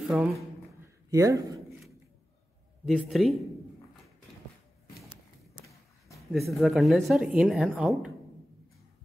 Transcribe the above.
From here, these three, this is the condenser in and out.